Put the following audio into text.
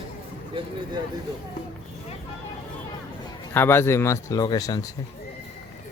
આ બાજુ મસ્ત લોકેશન છે.